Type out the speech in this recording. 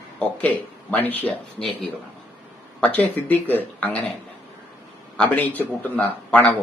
ഒക്കെ മനുഷ്യ സ്നേഹികളാണ്. പക്ഷേ സിദ്ദിഖ് അങ്ങനെയല്ല. അഭിനയിച്ച് കൂട്ടുന്ന പണവും.